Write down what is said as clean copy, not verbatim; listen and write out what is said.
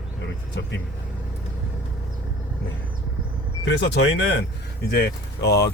이렇게 접힙니다. 네. 그래서 저희는 이제